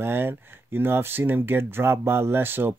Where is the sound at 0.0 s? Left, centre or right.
Right.